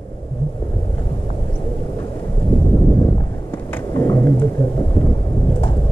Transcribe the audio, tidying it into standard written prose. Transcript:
أبي بكر.